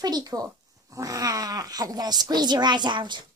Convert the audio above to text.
Pretty cool. I'm gonna squeeze your eyes out.